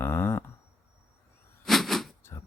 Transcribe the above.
자,